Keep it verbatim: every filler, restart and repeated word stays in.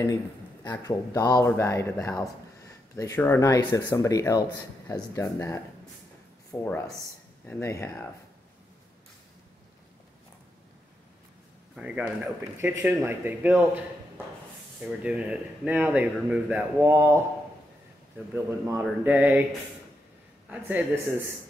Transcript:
Any actual dollar value to the house, but they sure are nice if somebody else has done that for us, and they have. I got an open kitchen like they built. They were doing it now. They've removed that wall. They'll build it modern day. I'd say this is